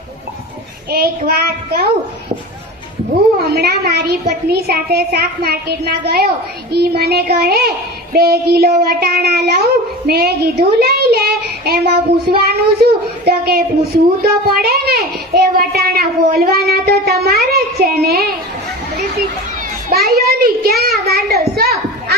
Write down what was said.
એક વાત કહું, હું હમણાં મારી પત્ની સાથે શાક માર્કેટમાં ગયો. ઈ મને કહે, 2 કિલો વટાણા લઉં? મેં કીધું, લઈ લે, એમાં પૂછવાનું શું? તો કે પૂછવું તો પડે ને, એ વટાણા ફોલવાના તો તમારે જ છે ને. બાઈઓની ક્યાં બાંડો છો?